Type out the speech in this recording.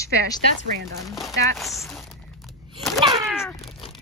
Fish. That's random. That's...